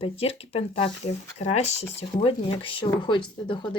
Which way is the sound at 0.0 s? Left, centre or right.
Left.